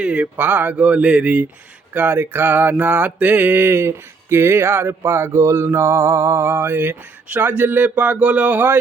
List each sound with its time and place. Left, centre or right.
0.0 s speech: centre
1.9 s mantra: right